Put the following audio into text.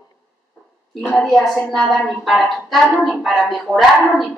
Y nadie hace nada ni para quitarlo, ni para mejorarlo, ni